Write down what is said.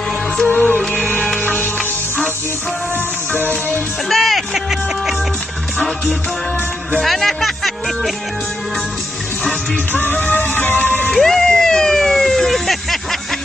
Ate! Anay! Yee!